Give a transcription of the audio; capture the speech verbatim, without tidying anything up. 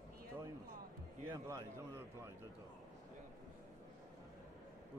To imaš. I jedan plavi, samo da plavi, to je to.